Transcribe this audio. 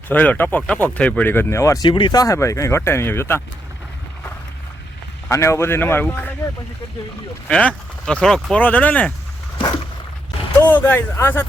જોઈ લો, ટપક ટપક થઈ પડી ગદની. અવાર સીબડી થાહે ભાઈ, કઈ ઘટે નહીં જોતા. આને હવે બધી તમારે હે તો થોડોક પોરો જડે ને. તો ગાઈઝ, આ સાથે.